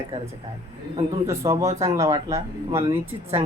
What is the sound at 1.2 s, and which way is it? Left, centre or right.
Speech, centre.